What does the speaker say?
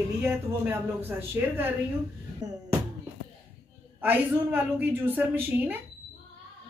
ली है तो वो मैं आप लोगों के साथ शेयर कर रही हूँ। आईजोन वालों की जूसर मशीन है।